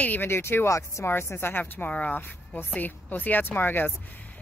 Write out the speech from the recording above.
Even do 2 walks tomorrow since I have tomorrow off. We'll see. We'll see how tomorrow goes.